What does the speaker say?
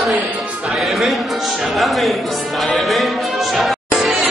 Wstajemy, siadamy, wstajemy, siadamy.